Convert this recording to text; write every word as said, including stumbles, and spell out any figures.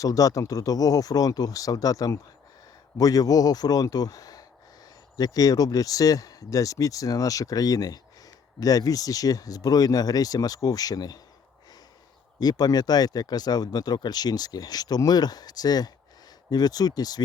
Солдатам Трудового фронту, солдатам бойового фронту, які роблять все для зміцнення нашої країни, для відсічі збройної агресії Московщини. І пам'ятайте, як казав Дмитро Корчинський, що мир — це не відсутність.